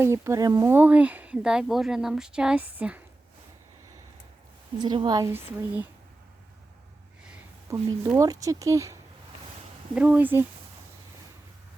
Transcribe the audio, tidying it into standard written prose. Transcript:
Перемоги, дай Боже нам щастя. Зриваю свої помідорчики, друзі.